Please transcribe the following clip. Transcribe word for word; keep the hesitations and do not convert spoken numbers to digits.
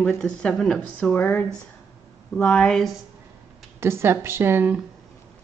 With the Seven of Swords, lies, deception.